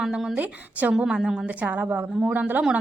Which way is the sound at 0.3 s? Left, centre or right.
Right.